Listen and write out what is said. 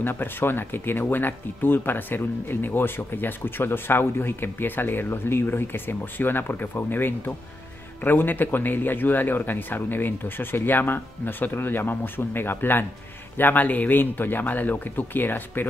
Una persona que tiene buena actitud para hacer el negocio, que ya escuchó los audios y que empieza a leer los libros y que se emociona porque fue a un evento, reúnete con él y ayúdale a organizar un evento. Eso se llama, nosotros lo llamamos un megaplan. Llámale evento, llámale lo que tú quieras, pero